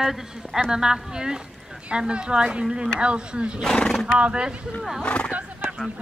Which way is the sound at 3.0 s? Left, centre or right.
Right.